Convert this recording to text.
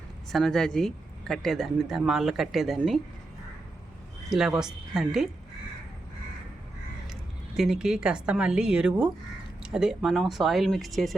సన్నజాజి కట్టేదాన్ని, మాలలు కట్టేదాన్ని. ఇలా వస్తుందండి. దీనికి కాస్త మళ్ళీ ఎరువు, అదే మనం సాయిల్ మిక్స్ చేసే.